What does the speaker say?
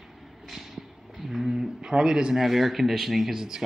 Probably doesn't have air conditioning because it's